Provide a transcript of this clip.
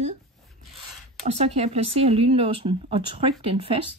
Og så kan jeg placere lynlåsen og trykke den fast.